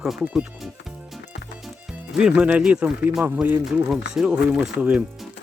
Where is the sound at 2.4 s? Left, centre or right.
Right.